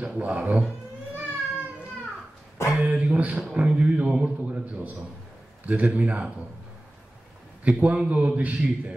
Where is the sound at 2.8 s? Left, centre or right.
Right.